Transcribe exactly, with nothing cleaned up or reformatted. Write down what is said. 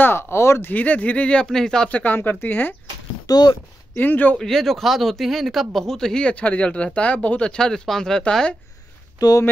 और धीरे धीरे ये अपने हिसाब से काम करती हैं। तो इन जो ये जो खाद होती हैं इनका बहुत ही अच्छा रिजल्ट रहता है, बहुत अच्छा रिस्पांस रहता है। तो।